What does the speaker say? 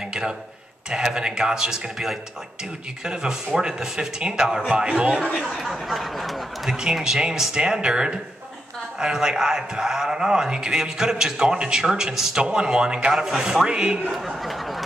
And get up to heaven and God's just going to be like, dude, you could have afforded the $15 Bible, the King James Standard. I'm like, I don't know. And you could have just gone to church and stolen one and got it for free.